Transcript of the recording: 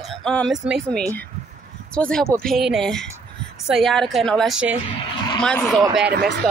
Mr. made for me. It's supposed to help with pain and sciatica and all that shit. Mine's is all bad and messed up.